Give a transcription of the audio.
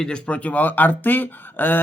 Підеш проти арти.